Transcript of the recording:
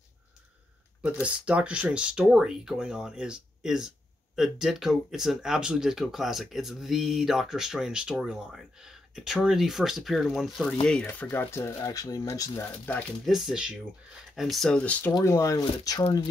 But this Doctor Strange story going on is a Ditko. It's an absolute Ditko classic. It's the Doctor Strange storyline. Eternity first appeared in 138. I forgot to actually mention that back in this issue. And so the storyline with Eternity